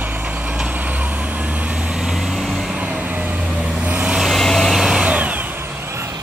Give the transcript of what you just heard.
(no speech)